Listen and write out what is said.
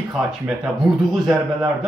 Hakimiyyətə vurduğu zərbələrdən.